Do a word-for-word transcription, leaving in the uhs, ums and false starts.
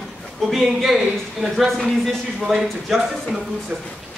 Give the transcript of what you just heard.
Will be engaged in addressing these issues related to justice in the food system.